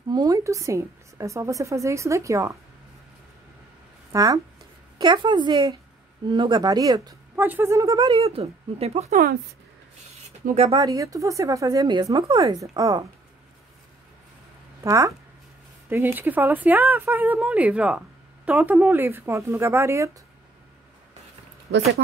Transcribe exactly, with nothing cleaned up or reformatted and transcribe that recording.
Muito simples. É só você fazer isso daqui, ó. Tá? Quer fazer no gabarito? Pode fazer no gabarito, não tem importância. No gabarito, você vai fazer a mesma coisa, ó. Tá? Tem gente que fala assim, ah, faz a mão livre, ó. Tanto a mão livre quanto no gabarito. Você